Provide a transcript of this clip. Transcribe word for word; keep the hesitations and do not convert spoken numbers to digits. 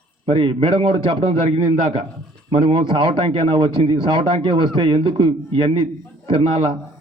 మరి మేడం కూడా చెప్పడం జరిగింది ఇందాక, మనము సావటానికైనా వచ్చింది, సావటానికే వస్తే ఎందుకు ఇవన్నీ తిరణాలా?